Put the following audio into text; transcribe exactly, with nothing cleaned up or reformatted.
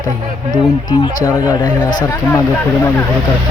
दोन तीन चार गाड्या ह्या सारख्या मागं पुढं मागं पुढं करतात.